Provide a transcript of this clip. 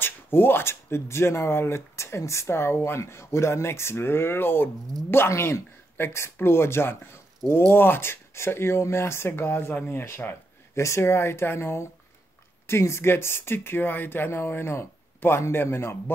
Watch the general, the 10-star one, with the next loud banging explosion. Watch. So hear mi a seh, Gaza Nation. Yuh see right yah now, things get sticky right yah now, yuh know. Pon dem, yuh know.